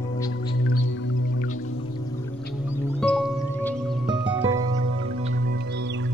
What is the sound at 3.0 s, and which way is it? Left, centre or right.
Music, centre.